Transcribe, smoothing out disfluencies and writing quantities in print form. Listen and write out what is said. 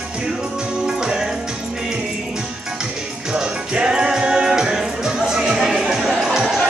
You and me make a guarantee.